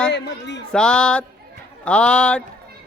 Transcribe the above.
7, 8.